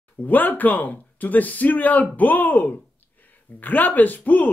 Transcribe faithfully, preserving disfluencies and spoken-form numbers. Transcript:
Welcome to the Cereal Bowl. Grab a spoon.